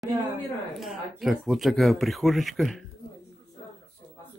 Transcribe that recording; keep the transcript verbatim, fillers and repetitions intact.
Так, вот такая прихожечка.